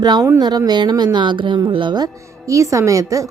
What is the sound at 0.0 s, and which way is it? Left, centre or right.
Speech, right.